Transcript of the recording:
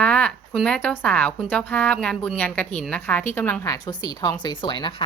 คุณแม่เจ้าสาวคุณเจ้าภาพงานบุญงานกฐินนะคะ ที่กำลังหาชุดสีทองสวยๆนะคะ